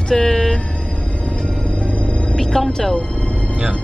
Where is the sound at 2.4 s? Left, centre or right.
Left.